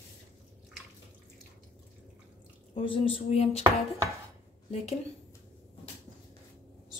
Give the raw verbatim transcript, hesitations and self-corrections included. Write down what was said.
O'zini suvi ham chiqadi, lekin.